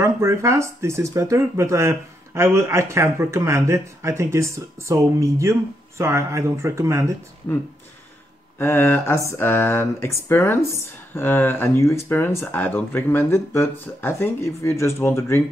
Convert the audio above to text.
Drunk very fast. This is better, but I can't recommend it. I think it's so medium, so I don't recommend it. As an experience, a new experience, I don't recommend it, but I think if you just want to drink.